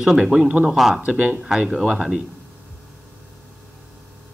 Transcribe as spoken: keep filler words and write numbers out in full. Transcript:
说美国运通的话，这边还有一个额外返利。